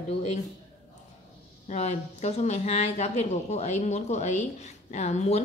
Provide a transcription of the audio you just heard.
Doing. Rồi, câu số 12, giáo viên của cô ấy muốn cô ấy muốn.